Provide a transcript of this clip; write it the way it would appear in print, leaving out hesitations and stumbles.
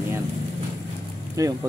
Yan. Ngayon, pag